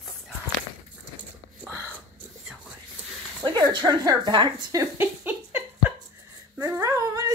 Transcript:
Stop. Oh, so good. Look at her turning her back to me. Monroe, I want to